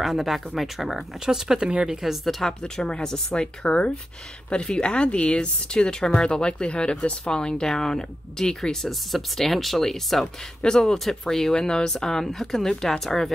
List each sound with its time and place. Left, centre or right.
0.0 s speech: centre
2.2 s speech: centre
2.6 s speech: centre